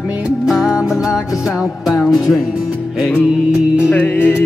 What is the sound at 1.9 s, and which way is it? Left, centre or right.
Music, centre.